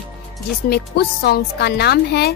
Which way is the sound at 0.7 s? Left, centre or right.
Left.